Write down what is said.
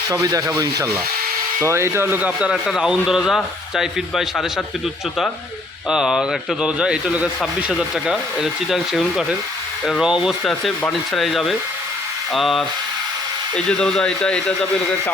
সবই দেখাবো ইনশাল্লাহ। তো এটা হলো আপনার একটা রাউন্ড দরজা, 4 feet by 7.5 fit উচ্চতা। আর একটা দরজা, এটা হলো 26,000 টাকা। এটা চিটাগং সেগুন কাঠের, এটা র অবস্থায় আছে, বাণিজ্য ছাড়াই যাবে। আর এই যে দরজা, এটা যাবে।